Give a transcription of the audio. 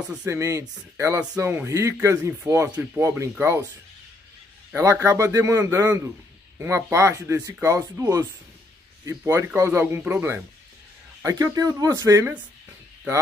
Nossas sementes, elas são ricas em fósforo e pobres em cálcio, ela acaba demandando uma parte desse cálcio do osso e pode causar algum problema. Aqui eu tenho duas fêmeas, tá?